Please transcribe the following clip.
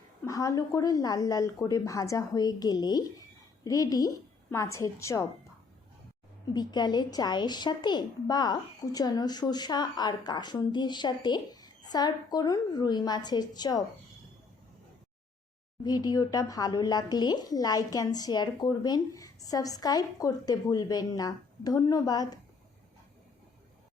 ভালো করে লাল লাল করে ভাজা হয়ে গেলেই রেডি মাছের চপ। বিকালে চায়ের সাথে বা কুচানো শসা আর কাসুন্দির সাথে সার্ভ করুন রুই মাছের চপ। ভিডিওটা ভালো লাগলে like and share করবেন, সাবস্ক্রাইব করতে ভুলবেন না। ধন্যবাদ।